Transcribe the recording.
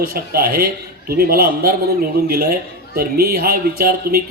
आवश्यकता आहे. तुम्ही मला आमदार म्हणून निवडून दिलंय, तर मी हा विचार तुम्ही.